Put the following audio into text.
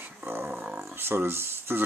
So there's a